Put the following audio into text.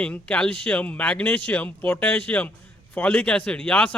Calcium, magnesium, potassium, folic acid या.